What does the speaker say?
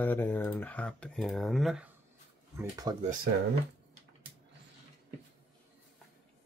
Ahead and hop in. Let me plug this in.